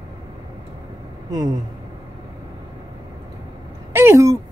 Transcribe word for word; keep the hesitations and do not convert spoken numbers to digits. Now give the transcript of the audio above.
Hmm. Anywho.